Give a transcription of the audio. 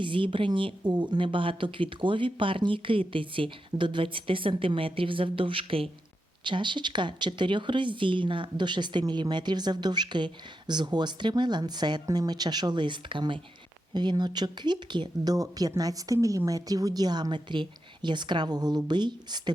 Зібрані у небагатоквіткові парній китиці до 20 см завдовжки. Чашечка чотирьохроздільна до 6 мм завдовжки з гострими ланцетними чашолистками. Віночок квітки до 15 мм у діаметрі, яскраво-голубий з.